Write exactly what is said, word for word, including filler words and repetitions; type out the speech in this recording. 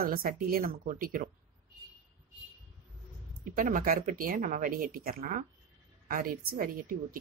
அதில் சட்டிலே நமக்கு ஒட்டிக்கிறோம். இப்போ நம்ம கருப்பட்டியை நம்ம வடிகட்டிக்கிறலாம். ஆறிடுச்சு, வடிகட்டி ஊற்றி.